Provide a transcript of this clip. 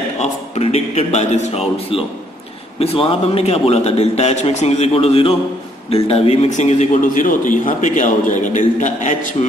Of predicted by this Raoult's law. Means वहां पे हमने क्या बोला था, delta H mixing is equal to 0, delta V mixing is equal to 0। तो यहाँ पे क्या हो जाएगा, delta H।